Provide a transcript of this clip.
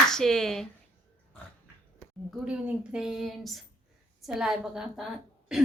Good evening friends. चला आहे बघा आता.